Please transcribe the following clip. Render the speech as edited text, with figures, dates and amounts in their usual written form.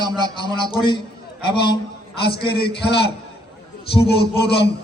আমরা কামনা করি এবং আজকের এই খেলার শুভ উদ্বোধন।